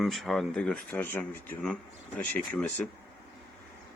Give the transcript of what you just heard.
Halinde göstereceğim videonun, kümesin.